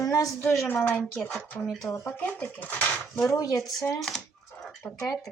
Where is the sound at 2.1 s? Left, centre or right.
Left.